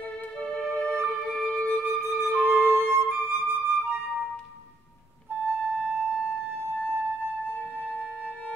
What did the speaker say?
(no speech)